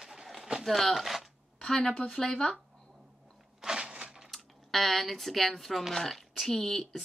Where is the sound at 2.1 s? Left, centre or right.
Centre.